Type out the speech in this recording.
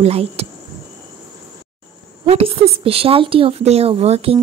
Light. What is the specialty of their working